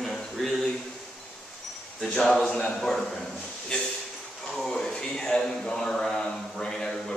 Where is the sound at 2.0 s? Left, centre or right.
Centre.